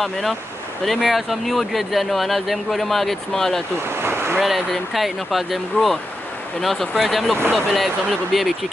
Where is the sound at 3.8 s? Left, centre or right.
Right.